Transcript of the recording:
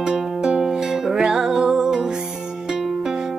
Rose.